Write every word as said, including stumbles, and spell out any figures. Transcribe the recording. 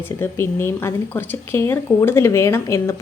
പിന്നെയും അതിന് കുറച്ച് കെയർ കൂടുതൽ വേണം എന്ന്.